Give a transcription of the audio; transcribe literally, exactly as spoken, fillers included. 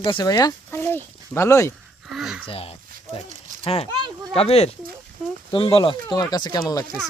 লাগতেছে ভাইয়া? ভালোই। ভালোই। যাক, যাক। হ্যাঁ কাবির, তুমি বলো তোমার কাছে কেমন লাগতেছে?